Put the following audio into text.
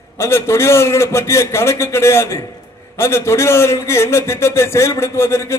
அந்த தொழிலாளர்களை பற்றிய கணக்கு கிடையாது. அந்த தொழிலாளர்களுக்கு என்ன திட்டத்தை செயல்படுத்துவதற்கு.